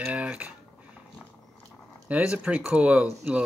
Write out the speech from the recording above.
Back. That is a pretty cool little